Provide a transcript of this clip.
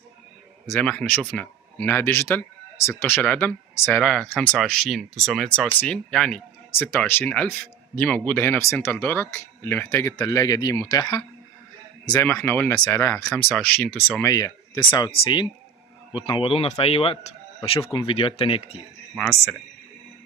زي ما إحنا شفنا انها digital 16 قدم، سعرها 25,999، يعني 26,000. دي موجودة هنا في سنتر دارك، اللي محتاج التلاجة دي متاحة. زي ما إحنا قلنا سعرها 25,999. وتنورونا في أي وقت، وأشوفكم في فيديوهات تانية كتير. مع السلامة.